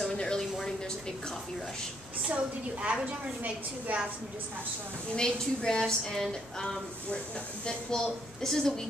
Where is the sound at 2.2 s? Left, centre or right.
Right.